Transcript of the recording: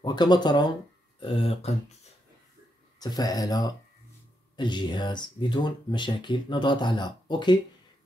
وكما ترون قد تفاعل الجهاز بدون مشاكل. نضغط على OK.